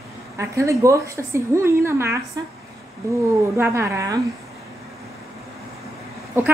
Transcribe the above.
Aquele gosto assim ruim na massa do abará. O